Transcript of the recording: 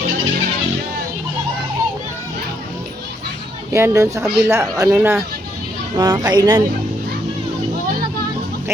Yan, doon sa kabila, ano na, mga kainan.